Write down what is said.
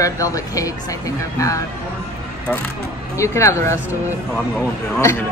Red velvet cakes I think I've had. You can have the rest of it. Oh, I'm going to.